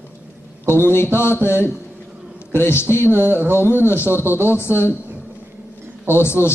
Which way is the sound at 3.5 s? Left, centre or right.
Left.